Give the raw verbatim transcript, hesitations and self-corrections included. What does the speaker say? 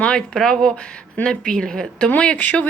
Мають право на пільги. Тому якщо ви